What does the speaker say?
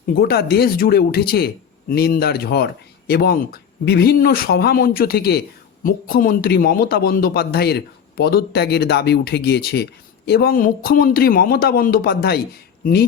গোটা দেশ জুড়ে উঠেছে নিন্দার ঝড় এবং বিভিন্ন সভামঞ্চ থেকে মুখ্যমন্ত্রী মমতা বন্দ্যোপাধ্যায়ের পদত্যাগের দাবি উঠে গিয়েছে এবং মুখ্যমন্ত্রী মমতা বন্দ্যোপাধ্যায়।